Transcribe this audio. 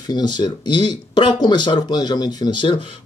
Financeiro. E para começar o planejamento financeiro,